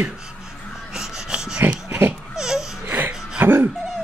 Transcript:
Hey, hey. Abu.